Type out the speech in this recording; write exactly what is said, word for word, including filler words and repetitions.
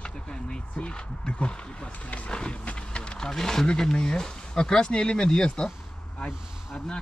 Такая найти देखो। и поставить верно. Duplicate नहीं है। और красный элемент есть, да? Одна.